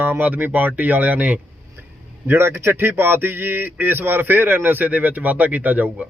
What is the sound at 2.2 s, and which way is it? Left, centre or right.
Speech, right.